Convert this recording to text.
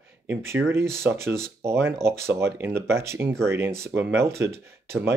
Impurities such as iron oxide in the batch ingredients that were melted to make